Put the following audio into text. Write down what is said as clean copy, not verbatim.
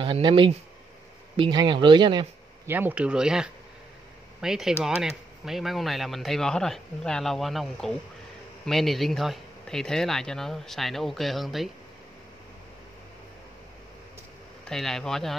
Màn hình 5 inch, pin 2500 nha anh em, giá 1,5 triệu ha. Máy thay vỏ anh em, mấy con này là mình thay vỏ hết rồi, nó ra lâu quá nó còn cũ. Men thì riêng thôi, thay thế lại cho nó xài nó ok hơn tí, thay lại vỏ cho nó.